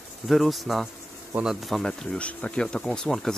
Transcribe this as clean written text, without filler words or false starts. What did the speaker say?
Wyrósł na ponad 2 metry już. Taką osłonkę.